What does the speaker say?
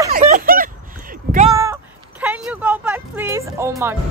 Girl, can you go back, please? Oh my.